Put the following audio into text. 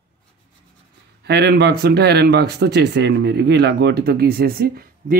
Iron box ఉంటే iron బాక్స్తో చేసేయండి మీరు. ఇగో ఇలా గోటితో గీసేసి.